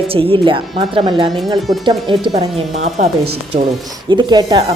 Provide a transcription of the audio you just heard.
ചെയ്യില്ല. മാത്രമല്ല, നിങ്ങൾ കുറ്റം ഏറ്റുപറഞ്ഞ് മാപ്പപേക്ഷിച്ചോളൂ. ഇത് കേട്ട